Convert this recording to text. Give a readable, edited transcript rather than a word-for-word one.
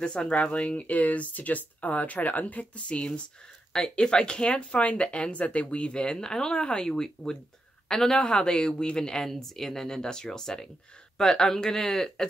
This unraveling is to just try to unpick the seams. If I can't find the ends that they weave in, I don't know how you would, I don't know how they weave in ends in an industrial setting. But I'm gonna, at